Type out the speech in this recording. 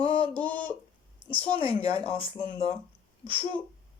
Bu son engel aslında. Şu.